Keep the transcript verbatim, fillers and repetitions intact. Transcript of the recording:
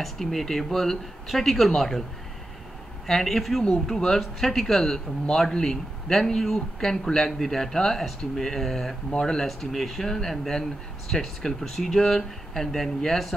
Estimatable theoretical model. And if you move towards theoretical modeling, then you can collect the data, estimate, uh, model estimation, and then statistical procedure, and then yes.